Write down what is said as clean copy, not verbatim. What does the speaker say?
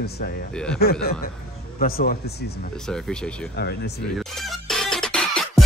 Say, yeah. Yeah, probably that one. Best of luck this season, man. Sir, I appreciate you. All right, nice to meet you.